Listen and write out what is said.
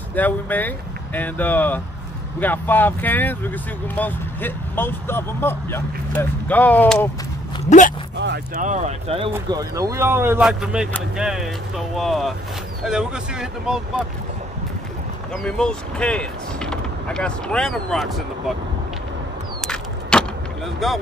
That we made, and we got 5 cans. We can see if we can hit most of them up. Yeah, let's go. Blah. All right, you all. All right, you all. Here we go. You know, we always like to make it a game, so and then we're going to see who hit the most buckets. I mean, most cans. I got some random rocks in the bucket. Let's go.